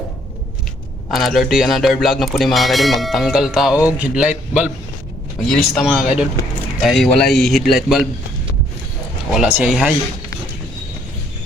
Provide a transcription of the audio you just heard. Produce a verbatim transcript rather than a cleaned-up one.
Another day, another vlog na po ni mga kaidol. Magtanggal ta og headlight bulb. Magilis ta mga kaidol. Kay walay headlight bulb. Wala siya ihay.